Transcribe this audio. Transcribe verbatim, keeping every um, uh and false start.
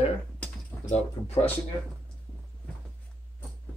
There without compressing it.